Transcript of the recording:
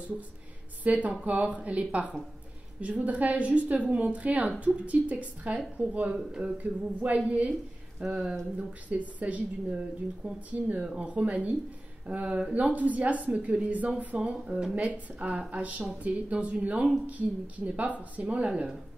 Ressource, c'est encore les parents. Je voudrais juste vous montrer un tout petit extrait pour que vous voyez, donc il s'agit d'une comptine en romani, l'enthousiasme que les enfants mettent à chanter dans une langue qui n'est pas forcément la leur.